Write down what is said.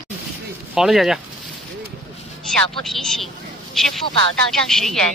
好了，姐姐。小布提醒：支付宝到账10元。